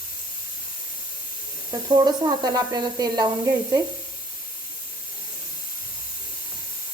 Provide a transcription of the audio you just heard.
तर थोडंसं हाताला आपल्याला तेल लावून घ्यायचंय.